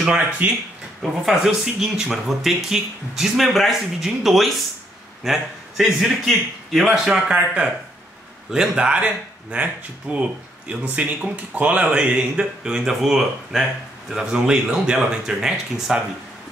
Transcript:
Continuar aqui, eu vou fazer o seguinte, mano. Vou ter que desmembrar esse vídeo em dois, né? Vocês viram que eu achei uma carta lendária, né? Tipo, eu não sei nem como que cola ela aí ainda. Eu ainda vou, né, tentar fazer um leilão dela na internet, quem sabe.